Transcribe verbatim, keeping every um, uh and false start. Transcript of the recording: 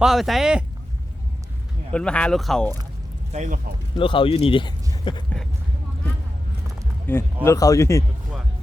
พ่อไปใส่ เพิ่นมาหารถเขา ใช้รถเขา รถเขาอยู่นี่ดิ รถเขาอยู่นี่ รถขั้ว